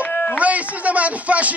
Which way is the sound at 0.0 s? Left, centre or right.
Left.